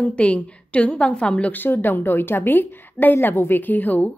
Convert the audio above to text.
Tiền, trưởng văn phòng luật sư đồng đội cho biết, đây là vụ việc hy hữu.